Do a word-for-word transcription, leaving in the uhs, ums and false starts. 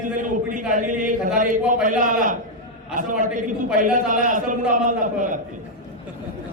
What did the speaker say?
जरी ओपीडी काढलेली, एक हजार एकवा पहिला आला, असं वाटतं की तू पहिलाच आलाय, असं मूड आम्हाला दाखवायला लागते.